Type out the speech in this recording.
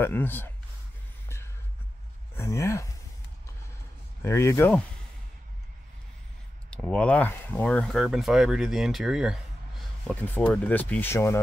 Buttons. And yeah, there you go. Voila, more carbon fiber to the interior. Looking forward to this piece showing up.